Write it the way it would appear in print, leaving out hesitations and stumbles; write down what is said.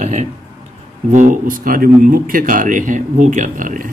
है वो उसका जो मुख्य कार्य है वो क्या कार्य है।